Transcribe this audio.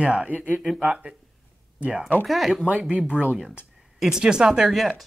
Yeah. Okay. It might be brilliant. It's just not there yet.